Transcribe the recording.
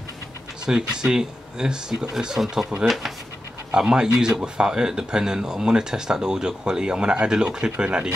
So you can see this, you got this on top of it. I might use it without it, depending. I'm going to test out the audio quality. I'm going to add a little clip in at the